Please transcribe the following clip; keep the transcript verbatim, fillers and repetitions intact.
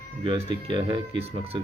Joystick क्या है, किस मकसद।